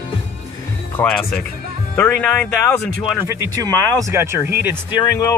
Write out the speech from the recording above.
Classic. 39,252 miles. You got your heated steering wheel,